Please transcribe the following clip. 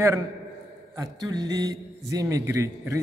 À tous les immigrés.